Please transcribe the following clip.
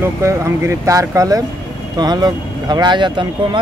लोग के हम गिरफ्तार कर लेब, तो हम लोग घबरा जा तनको मत।